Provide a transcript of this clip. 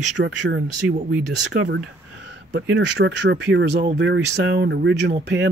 Structure and see what we discovered. But inner structure up here is all very sound, original panel.